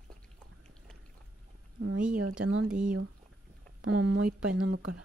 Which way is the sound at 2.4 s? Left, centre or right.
Right.